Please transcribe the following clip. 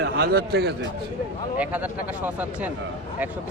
1000 টাকা দিচ্ছি। 1000 টাকা শ চাচ্ছেন। 100।